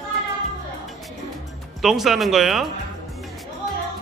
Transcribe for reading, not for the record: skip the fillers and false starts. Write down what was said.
똥 싸는 거야?